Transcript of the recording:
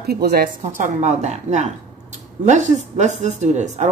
People's asking, talking about that. Now, let's just do this. I